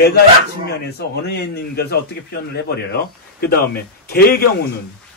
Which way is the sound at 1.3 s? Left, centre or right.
Left.